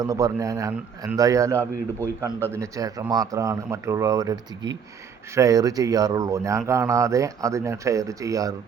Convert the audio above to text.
പറഞ്ഞാൽ ഞാൻ എന്തായാലും ആ വീട് പോയി കണ്ടതിന് ശേഷം മാത്രമാണ് മറ്റുള്ളവരുടെ അടുത്തേക്ക് ഷെയർ ചെയ്യാറുള്ളൂ. ഞാൻ കാണാതെ അത് ഞാൻ ഷെയർ ചെയ്യാറ്.